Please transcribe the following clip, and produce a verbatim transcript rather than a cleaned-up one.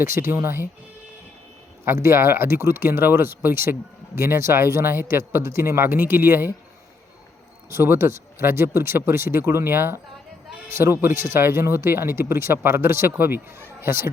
लक्ष ठेवून आहे. अगदी आ अधिकृत केंद्रावरच परीक्षा घेण्याचं आयोजन आहे, त्याच पद्धतीने मागणी केली आहे. सोबतच राज्य परीक्षा परिषदेकडून या सर्व परीक्षेचं आयोजन होते आणि ती परीक्षा पारदर्शक व्हावी ह्यासाठी.